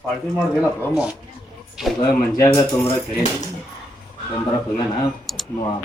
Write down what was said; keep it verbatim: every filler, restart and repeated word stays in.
Party ಮಾಡೋದಿಲ್ಲ promo. ಈಗ ಮಂಜಾಗ ತೊಂಬರಕ್ಕೆ ಹೇಳಿ, ತೊಂಬರಕ್ಕೆ ಹೋಗ್ಯಾನ.